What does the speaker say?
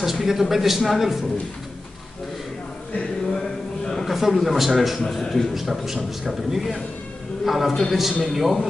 Σας πει για τον 5 συναδέλφων. Καθόλου δεν μας αρέσουν αυτού του είδους τα προσανατολιστικά παιχνίδια, αλλά αυτό δεν σημαίνει όμως.